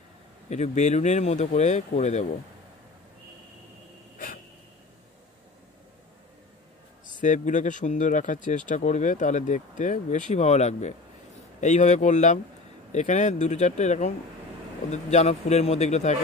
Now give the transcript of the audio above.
একটু বেলুনের মতো করে করে দেব। শেপগুলোকে সুন্দর রাখার চেষ্টা করবে, তাহলে দেখতে বেশি ভালো লাগবে। এইভাবে করলাম। এখানে দুটো চারটে এরকম ওদের জানো ফুলের মধ্যে এগুলো থাকে।